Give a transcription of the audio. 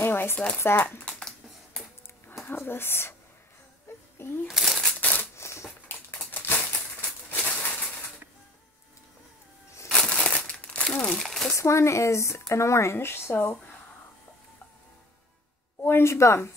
Anyway, so that's that. How this be. Oh, this one is an orange, so orange bum.